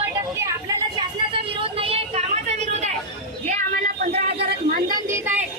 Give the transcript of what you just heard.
टक्के आपल्याला शासनाचा विरोध नाही आहे, कामाचा विरोध आहे. जे आम्हाला 15,000त मानधन देत आहे.